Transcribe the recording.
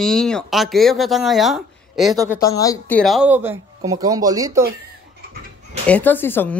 Niños, aquellos que están allá, estos que están ahí tirados, ve, como que son bolitos. Estos sí son.